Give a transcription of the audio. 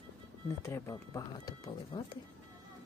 Не треба багато поливати.